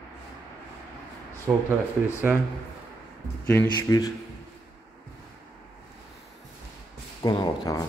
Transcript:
Sol tərəfdə isə geniş bir qonaq otağı.